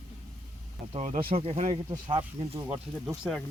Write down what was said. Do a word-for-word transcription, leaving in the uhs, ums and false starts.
তো দর্শক, এখানে একটা সাপ কিন্তু গর্ত থেকে ঢুকছে।